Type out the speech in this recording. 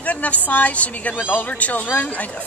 Good enough size, should be good with older children.